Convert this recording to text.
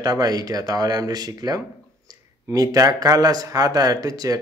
এটা বা এইটা। তাহলে আমরা শিখলাম মিতা খালাস হাদা অর্থ হচ্ছে।